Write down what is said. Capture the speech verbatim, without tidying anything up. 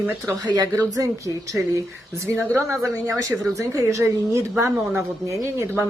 Trochę jak rodzynki, czyli z winogrona zamieniamy się w rodzynkę, jeżeli nie dbamy o nawodnienie, nie dbamy.